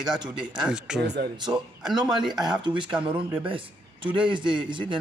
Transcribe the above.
Today. Huh? It's true. Yes, Daddy. So normally I have to wish Cameroon the best. Today is it the